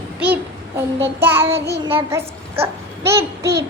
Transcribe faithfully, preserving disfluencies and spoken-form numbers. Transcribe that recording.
Beep. And the driver in the bus go beep beep.